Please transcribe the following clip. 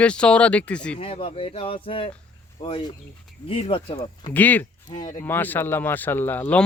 বেশ চওড়া দেখতেছি। হ্যাঁ বাবা, এটা হচ্ছে ওই গির বাচ্চা বাপ। গির? হ্যাঁ, এটা গির। মাশাআল্লাহ মাশাআল্লাহ।